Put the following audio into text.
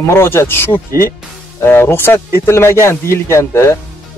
Murojaat shuki, ruxsat etilmagan deyilganda.